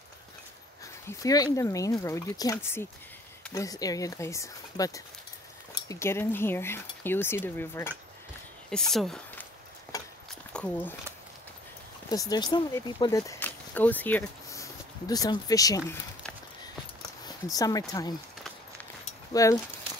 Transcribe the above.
If you're in the main road, you can't see this area, guys. But you get in here, you'll see the river. It's so cool because there's so many people that goes here do some fishing in summertime. Well,